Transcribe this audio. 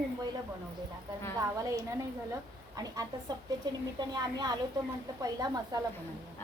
मुंबईला बनवलेला, कारण गावाला येणं नाही झालं आणि आता सप्त्याच्या निमित्ताने आम्ही आलो तर म्हटलं पहिला मसाला बनवला.